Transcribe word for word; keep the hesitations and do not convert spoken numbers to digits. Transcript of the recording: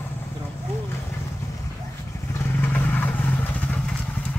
Trompudo.